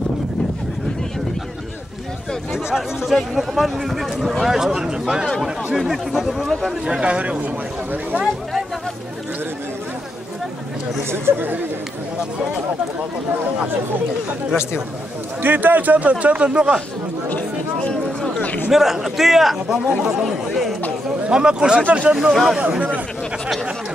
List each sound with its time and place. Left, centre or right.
2.5 s speech: centre
6.9 s a man's voice: right
11.1 s speech: right
15.4 s a man's voice: right
18.7 s speech: centre
21.3 s a man's voice: centre
22.3 s speech: centre
22.6 s a man's voice: right